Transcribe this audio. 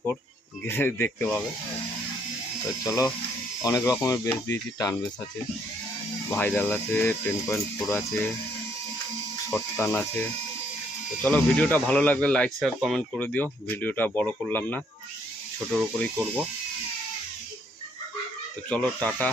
4 গেলে দেখতে পাবে। তো চলো, অনেক রকমের বেস দিয়েছি, টান বেস আছে, ভাইরাল আছে, 10.4 আছে, শর্ট টান আছে। তো চলো, ভিডিওটা ভালো লাগলে like, share, comment করে দিও। ভিডিওটা বড় করলাম না, ছোটোর উপরেই করব। তো চলো, টাটা।